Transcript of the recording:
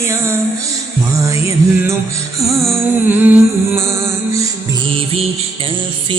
മായെന്നും ആ ഉമ്മ ബീവി.